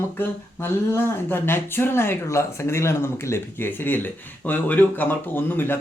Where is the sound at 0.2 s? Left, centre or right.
Left.